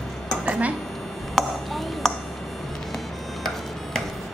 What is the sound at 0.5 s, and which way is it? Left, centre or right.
Speech, right.